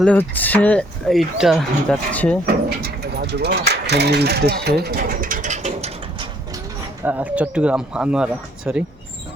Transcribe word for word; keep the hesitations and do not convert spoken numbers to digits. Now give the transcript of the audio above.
তাহলে হচ্ছে এইটা যাচ্ছে ফেনীর উদ্দেশ্যে, চট্টগ্রাম আনোয়ারা, সরি।